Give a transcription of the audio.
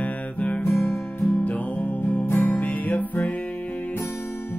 Don't be afraid.